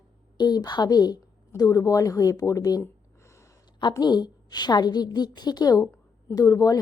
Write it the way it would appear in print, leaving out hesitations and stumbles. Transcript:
এইভাবে দুর্বল হয়ে পড়বেন। আপনি শারীরিক দিক থেকেও দুর্বল।